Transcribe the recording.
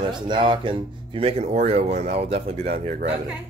So now I can, if you make an Oreo one, I will definitely be down here grabbing it.